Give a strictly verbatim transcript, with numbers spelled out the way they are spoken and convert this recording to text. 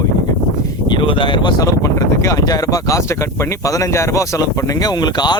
வைங்க. இருபதாயிரம் ரூபாய் செலவு பண்ணுறதுக்கு அஞ்சாயிரம் ரூபாய் காஸ்ட்டை கட் பண்ணி பதினஞ்சாயிரம் ரூபாய் செலவு பண்ணுங்க. உங்களுக்கு ஆள்.